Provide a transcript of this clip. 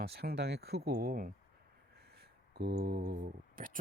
상당히 크고 그.